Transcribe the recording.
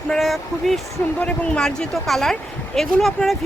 আপনারা খুবই সুন্দর এবং মার্জিত কালার, এগুলো আপনারা।